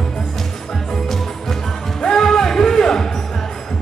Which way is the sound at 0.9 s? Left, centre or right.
Centre.